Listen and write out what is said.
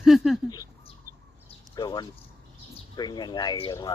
ก็มันเป็นยังไงอย่างว่า